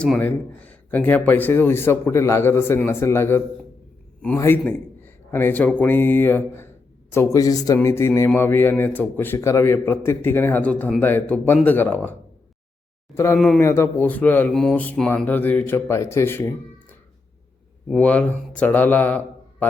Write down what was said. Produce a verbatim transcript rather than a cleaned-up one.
म्हणेल, कारण की ह्या पैशाचा हिसाब कुठे लागत असेल, नसेल लागत, माहीत नाही. आणि याच्यावर कोणी चौकशी समिती नेमावी आणि चौकशी करावी. प्रत्येक ठिकाणी हा जो धंदा आहे तो बंद करावा. मित्रांनो, मी आता पोहोचलो आहे ऑलमोस्ट मांढरदेवीच्या पायथ्याशी. वर चढायला.